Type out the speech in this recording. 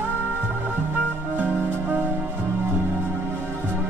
(no speech)